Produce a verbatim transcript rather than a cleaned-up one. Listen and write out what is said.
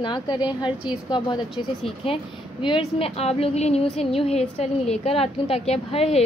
ना करें, हर चीज़ को आप बहुत अच्छे से सीखें। व्यूअर्स, मैं आप लोगों के लिए न्यू से new hair styling लेकर आती हूँ ताकि आप हर हेयर।